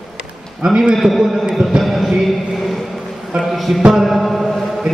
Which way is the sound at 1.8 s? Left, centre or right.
Centre.